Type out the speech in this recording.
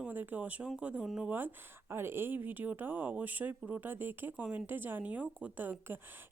তোমাদেরকে অসংখ্য ধন্যবাদ। আর এই ভিডিওটাও অবশ্যই পুরোটা দেখে কমেন্টে জানিও কোথা।